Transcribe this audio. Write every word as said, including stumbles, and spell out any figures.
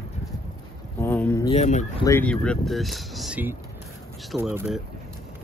Um, yeah, my lady ripped this seat just a little bit.